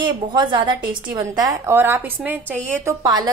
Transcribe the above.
ये बहुत ज़्यादा टेस्टी बनता है। और आप इसमें चाहिए तो पालक।